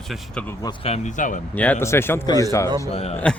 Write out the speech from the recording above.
Części to go głaskałem, lizałem. Nie, to 60 lizałeś. No ja.